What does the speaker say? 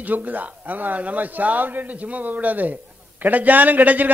சொக்குதான். ஆமா, நம்ம சாப்பிட்டுட்டு சும்மா போகக்கூடாது. கிடைச்சாலும் கிடைச்சிருக்க.